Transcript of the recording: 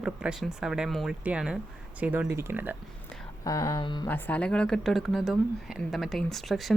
Preparations അവിടെ മോൾട്ടിയാണ് ചെയ്തുകൊണ്ടിരിക്കുന്നത്. മസാലകളൊക്കെ ഇട്ട് കൊടുക്കുന്നതും എന്താ മറ്റേ ഇൻസ്ട്രക്ഷൻ.